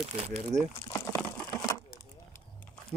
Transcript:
Pe verde.